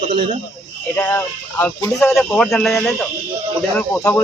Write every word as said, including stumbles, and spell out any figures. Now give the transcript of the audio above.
এটা? এটা আর পুলিশের কাছে খবর জানা যায় তো, পুলিশের কথা।